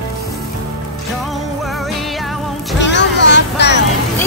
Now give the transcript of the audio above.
Don't worry, I won't try.